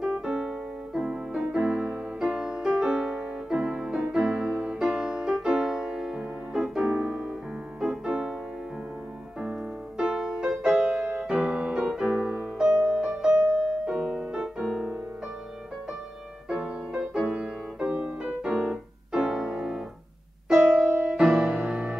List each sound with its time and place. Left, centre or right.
0.0 s piano: centre
2.8 s music: centre
6.9 s music: centre
9.4 s music: centre
12.5 s music: centre
16.4 s music: centre
19.1 s keyboard: centre
20.8 s music: centre